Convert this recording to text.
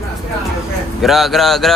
Gerak, gerak, gerak.